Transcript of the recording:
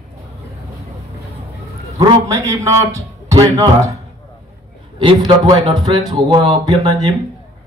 Group me If Not, Why Not? If Not Why Not Friends, wabin anyim.